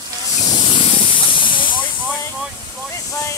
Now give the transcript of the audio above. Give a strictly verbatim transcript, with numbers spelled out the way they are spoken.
This way.